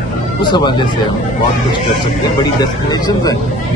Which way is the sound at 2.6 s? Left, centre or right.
Centre.